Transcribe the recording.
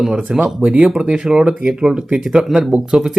എന്ന് പറയുന്ന സിനിമ. വലിയ പ്രതീക്ഷകളോടെ തിയേറ്ററുകളിലെത്തിയ ചിത്രം എന്നാൽ ബോക്സ് ഓഫീസിൽ